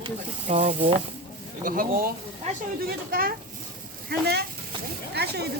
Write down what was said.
하고. 이거 하고. 가시오이 2개 줄까? 할매? 가시오이.